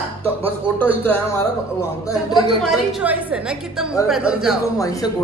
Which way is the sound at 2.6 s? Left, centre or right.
Centre.